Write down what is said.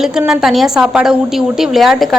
அவளுக்குன்னு நான் தனியாக சாப்பாடை ஊட்டி ஊட்டி விளையாட்டு.